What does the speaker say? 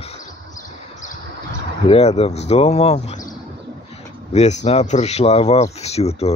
Рядом с домом весна пришла вовсю тоже.